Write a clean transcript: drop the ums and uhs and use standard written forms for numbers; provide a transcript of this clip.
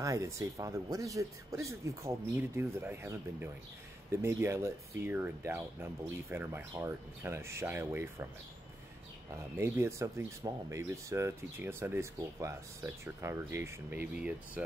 And say, Father, what is it you've called me to do that I haven't been doing? That maybe I let fear and doubt and unbelief enter my heart and kind of shy away from it. Maybe it's something small. Maybe it's teaching a Sunday school class at your congregation. Maybe it's